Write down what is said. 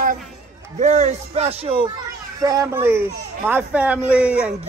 Very special family, my family and.